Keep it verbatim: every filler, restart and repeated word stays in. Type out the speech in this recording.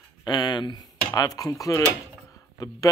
And I've concluded the best.